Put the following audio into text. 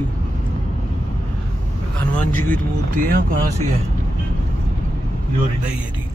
हनुमान जी की मूर्ति है, कहाँ से है?